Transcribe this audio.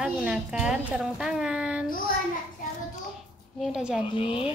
Gunakan sarung tangan. Ini udah jadi.